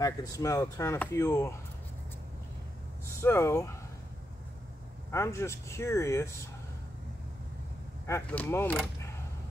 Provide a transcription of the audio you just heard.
I can smell a ton of fuel. So I'm just curious at the moment.